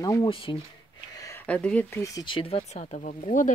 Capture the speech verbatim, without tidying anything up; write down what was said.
На осень две тысячи двадцатого года.